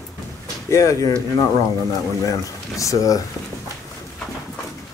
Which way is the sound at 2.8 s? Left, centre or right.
Left.